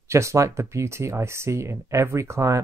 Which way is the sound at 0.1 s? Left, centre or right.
Right.